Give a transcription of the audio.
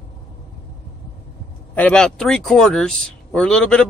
At about 3/4 or a little bit